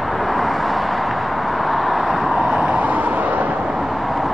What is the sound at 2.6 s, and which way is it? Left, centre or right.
Vehicle, right.